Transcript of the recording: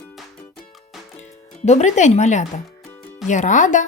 Добрий день, малята! Я рада